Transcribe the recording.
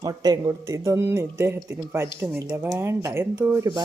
മുട്ടയും കൊടുത്ത് ഇതൊന്നും ഇദ്ദേഹത്തിന് പറ്റുന്നില്ല, വേണ്ട. എന്തോ ഒരു.